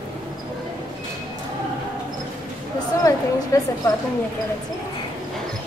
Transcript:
Լսում եմ, թե ինչպես է պատմում եկեղեցին։